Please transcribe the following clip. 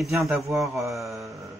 C'est bien d'avoir.